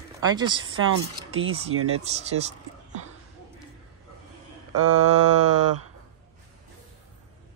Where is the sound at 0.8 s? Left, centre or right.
Right.